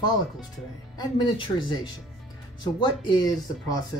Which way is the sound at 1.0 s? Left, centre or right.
Centre.